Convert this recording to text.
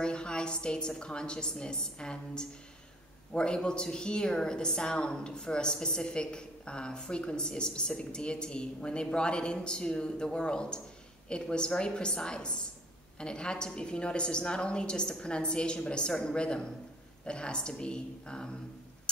High states of consciousness and were able to hear the sound for a specific frequency, a specific deity. When they brought it into the world, it was very precise. And it had to, if you notice, there's not only just a pronunciation, but a certain rhythm that has to be.